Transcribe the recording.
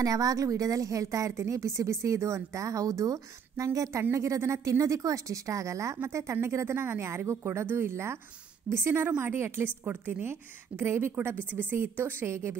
ನಾನು ಯಾವಾಗಲೂ ವಿಡಿಯೋದಲ್ಲಿ ಹೇಳ್ತಾ ಇರ್ತೀನಿ ಬಿಸಿ ಬಿಸಿ ಇದು ಅಂತ. ಹೌದು, ನನಗೆ ತಣ್ಣಗಿರೋದನ್ನು ತಿನ್ನೋದಕ್ಕೂ ಅಷ್ಟು ಇಷ್ಟ ಆಗಲ್ಲ, ಮತ್ತು ತಣ್ಣಗಿರೋದನ್ನು ನಾನು ಯಾರಿಗೂ ಕೊಡೋದೂ ಇಲ್ಲ. ಬಿಸಿನಾರು ಮಾಡಿ ಅಟ್ಲೀಸ್ಟ್ ಕೊಡ್ತೀನಿ. ಗ್ರೇವಿ ಕೂಡ ಬಿಸಿ ಬಿಸಿ ಇತ್ತು, ಶ್ರೇಯಗೆ.